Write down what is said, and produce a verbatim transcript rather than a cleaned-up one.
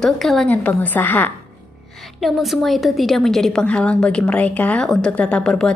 Kalangan pengusaha. Namun semua itu tidak menjadi penghalang bagi mereka untuk tetap berbuat.